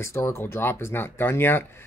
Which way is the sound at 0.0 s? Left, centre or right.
Left.